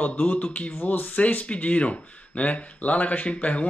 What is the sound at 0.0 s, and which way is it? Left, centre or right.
Speech, left.